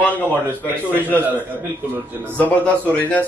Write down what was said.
का model specs, original specs, बिल्कुल original, जबरदस्त ओरिजिनल।